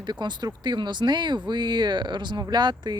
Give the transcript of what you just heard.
Конструктивно з нею ви розмовляти.